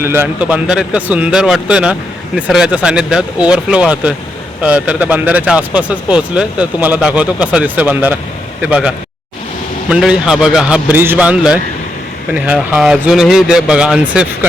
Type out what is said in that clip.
आलेलो आहे आणि तो बंधारा इतका सुंदर वाटतोय ना, निसर्गाच्या सानिध्यात ओव्हरफ्लो वाहतोय. तर त्या बंधाऱ्याच्या आसपासच पोहोचलोय, तर तुम्हाला दाखवतो कसा दिसतोय बंधारा ते बघा. मंडळी, हा बघा, हा ब्रिज बांधलाय, पण हा अजूनही ते बघा अनसेफ.